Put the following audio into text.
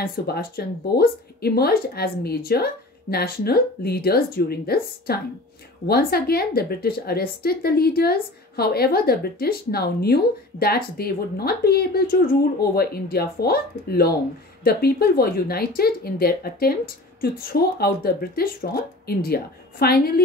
And Subhash Chandra Bose emerged as major national leaders during this time. Once again, the British arrested the leaders. However, the British now knew that they would not be able to rule over India for long. The people were united in their attempt to throw out the British from India. Finally,